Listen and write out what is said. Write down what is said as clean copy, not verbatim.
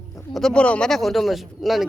অত বড় মাথা কোন না।